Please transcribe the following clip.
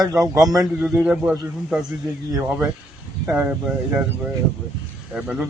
Government যদি এটা শুনতেছি যে কি হবে, এটা।